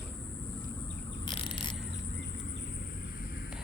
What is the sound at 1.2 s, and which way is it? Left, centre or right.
Mechanisms, left.